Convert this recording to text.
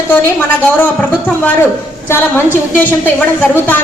మన గౌరవ ప్రభుత్వం వారు చాలా మంచి ఉద్దేశంతో ఇవ్వడం జరుగుతుంది.